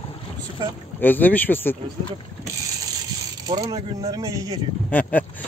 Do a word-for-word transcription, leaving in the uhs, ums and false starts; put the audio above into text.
Süper. Özlemiş misin? Özledim. Korona günlerine iyi geliyor.